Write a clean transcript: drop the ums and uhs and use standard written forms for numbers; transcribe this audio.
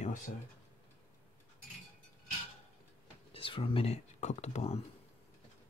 Or so. Just for a minute, cook the bottom.